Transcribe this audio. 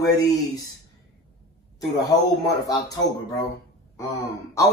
Wear these through the whole month of October, bro. I